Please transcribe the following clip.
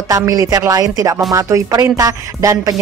Militer lain tidak mematuhi perintah dan.